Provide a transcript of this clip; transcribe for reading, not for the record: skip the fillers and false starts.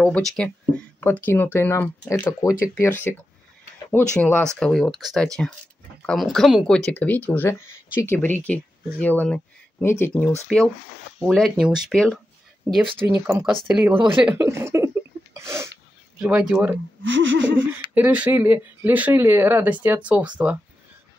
Коробочки, подкинутые нам. Это котик Персик. Очень ласковый. Вот, кстати, кому котика, видите, уже чики-брики сделаны. Метить не успел, гулять не успел. Девственником кастрировали. Живодеры. Лишили радости отцовства.